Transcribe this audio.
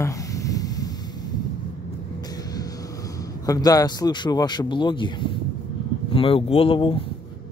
Когда я слышу ваши блоги, в мою голову